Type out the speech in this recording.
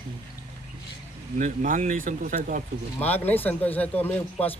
માંગ નહીં સંતોષાય તો આપ શું કરશો? માગ નહીં સંતોષાય તો અમે ઉપવાસ.